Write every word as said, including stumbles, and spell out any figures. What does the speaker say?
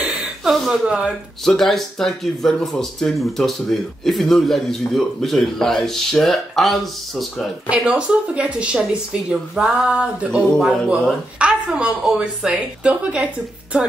Oh my god. So guys, thank you very much for staying with us today. If you know you like this video, make sure you like, share, and subscribe. And also don't forget to share this video round the, the whole wide world. As my mom always say, don't forget to turn